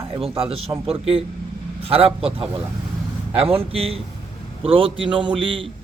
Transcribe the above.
এবং তাদের সম্পর্কে খারাপ কথা বলা, এমনকি প্রো তৃণমূলী।